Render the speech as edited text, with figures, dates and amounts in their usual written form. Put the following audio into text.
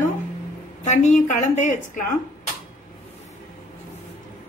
தண்ணியும் கலந்தே வச்சுக்கலாம்.